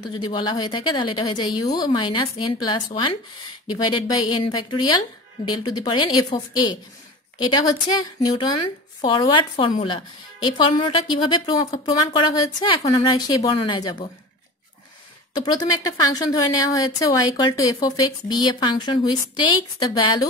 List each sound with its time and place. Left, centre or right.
0.0 s speech: centre
15.3 s speech: centre